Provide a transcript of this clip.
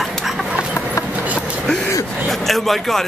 Oh my god.